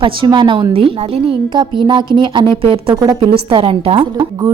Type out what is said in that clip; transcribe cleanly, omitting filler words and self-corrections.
పశ్చిమాన ఉంది. నదిని ఇంకా పినాకిని అనే పేరుతో కూడా పిలుస్తారంట.